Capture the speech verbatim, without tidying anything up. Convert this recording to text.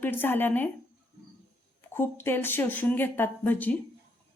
पीठ झाल्याने खूप तेल शोषून घेतात भजी.